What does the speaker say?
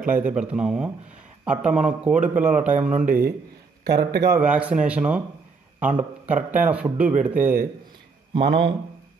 ఎట్లా అయితే పెడుతున్నామో అట్లా మనం కోడి పిల్లల టైం నుండి కరెక్ట్గా vaccination and correct అయిన ఫుడ్ పెడితే మనం.